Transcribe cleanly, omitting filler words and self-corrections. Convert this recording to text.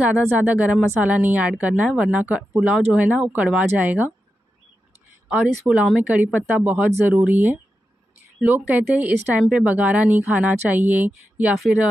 ज़्यादा ज़्यादा गरम मसाला नहीं ऐड करना है, वरना पुलाव जो है ना वो कड़वा जाएगा। और इस पुलाव में कड़ी पत्ता बहुत ज़रूरी है। लोग कहते हैं इस टाइम पे बघारा नहीं खाना चाहिए या फिर।